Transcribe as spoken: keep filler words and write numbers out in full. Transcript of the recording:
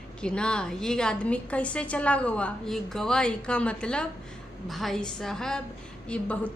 कि ना ये आदमी कैसे चला गवा, ये गवा का मतलब भाई साहब ये बहुत।